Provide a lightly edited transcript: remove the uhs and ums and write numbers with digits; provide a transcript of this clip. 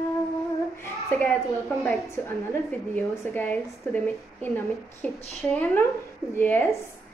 So guys, welcome back to another video. So guys, today I'm in my kitchen. Yes.